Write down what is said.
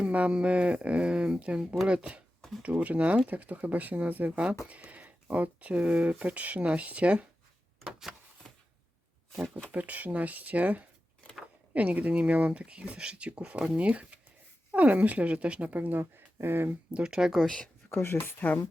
Mamy ten bullet journal, tak to chyba się nazywa, od P13. Tak, od P13. Ja nigdy nie miałam takich zeszycików od nich, ale myślę, że też na pewno do czegoś wykorzystam.